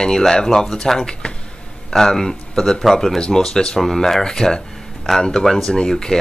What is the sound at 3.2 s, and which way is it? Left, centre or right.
Speech, left.